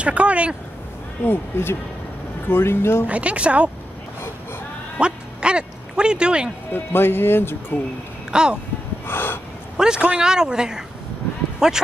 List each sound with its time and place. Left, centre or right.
0.0 s speech: centre
1.2 s speech: left
3.1 s speech: centre
4.9 s a sound: centre
6.7 s speech: left
8.3 s speech: centre
9.0 s gasp: left
9.8 s speech: centre